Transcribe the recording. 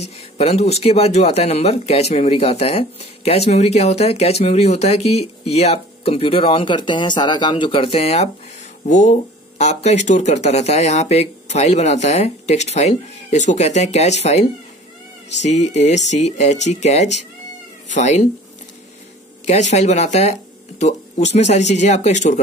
परंतु उसके बाद जो आता है number cache memory का आता है। कैश मेमोरी क्या होता है? कैश मेमोरी होता है कि ये आप कंप्यूटर ऑन करते हैं, सारा काम जो करते हैं आप, वो आपका स्टोर करता रहता है। यहाँ पे एक फाइल बनाता है, टेक्स्ट फाइल, इसको कहते हैं cache file, CACHE cache file. Cache file बनाता है तो उसमें सारी चीजें आपका स्टोर।